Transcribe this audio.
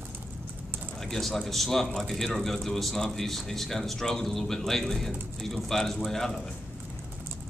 I guess like a slump, like a hitter will go through a slump. He's kind of struggled a little bit lately, and he's going to fight his way out of it.